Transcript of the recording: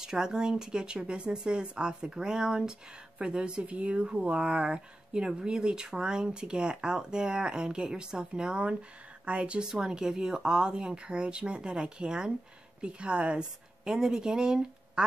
Struggling to get your businesses off the ground, for those of you who are, you know, really trying to get out there and get yourself known, I just want to give you all the encouragement that I can, because in the beginning,